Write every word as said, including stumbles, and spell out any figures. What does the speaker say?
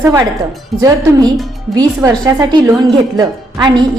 वाढतं? जर तुम्ही वीस वर्षासाठी लोन घेतलं आणि.